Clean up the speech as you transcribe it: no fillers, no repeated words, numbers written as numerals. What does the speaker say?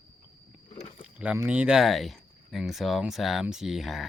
ลำนี้ได้ หนึ่ง สอง สาม สี่ ห้า